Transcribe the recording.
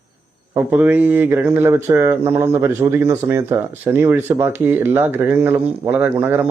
അപ്പോൾ പൊതുവെ ഈ ഗ്രഹനില വെച്ച് നമ്മളൊന്ന് പരിശോധിക്കുന്ന സമയത്ത് ശനി ഒഴിച്ച് ബാക്കി എല്ലാ ഗ്രഹങ്ങളും വളരെ ഗുണകരമായ.